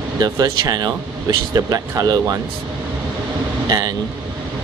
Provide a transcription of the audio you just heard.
The first channel, which is the black color ones, and